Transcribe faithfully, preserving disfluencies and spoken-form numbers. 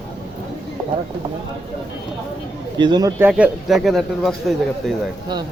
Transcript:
কি জন্য ট্যাকের ট্যাকের রেটের বাস তো এই জায়গাতেই যায়।